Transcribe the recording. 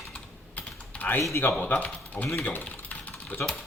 id가 뭐다? 없는 경우. 그죠?